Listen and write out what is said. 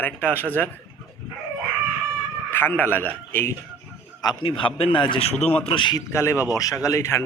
আরেকটা আসা যাক, ঠান্ডা লাগা। এই আপনি ভাববেন না যে শুধুমাত্র শীতকালে বা বর্ষাকালেই ঠান্ডা।